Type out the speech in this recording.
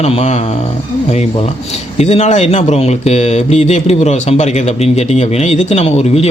நம்ம வாங்கி போடலாம். இதனால என்ன ப்ரோ உங்களுக்கு எப்படி, இது எப்படி ப்ரோ சம்பாதிக்கிறது அப்படின்னு கேட்டிங்க அப்படின்னா, இதுக்கு நம்ம ஒரு வீடியோ.